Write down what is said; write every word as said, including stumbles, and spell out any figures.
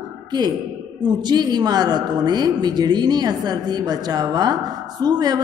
કે ઊંચી ઇમારતોને વીજળીની અસરથી બચાવવા સુવ્યવસ્થિત.